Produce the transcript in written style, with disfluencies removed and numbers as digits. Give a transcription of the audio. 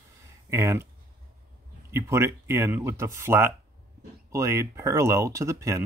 And you put it in with the flat blade parallel to the pin.